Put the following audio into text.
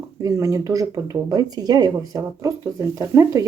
Він мені дуже подобається. Я його взяла просто з інтернету.